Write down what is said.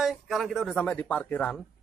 Sekarang kita udah sampai di parkiran.